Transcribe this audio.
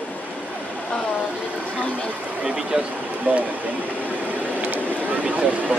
Oh, little tiny. Maybe just born, I think. Maybe just born.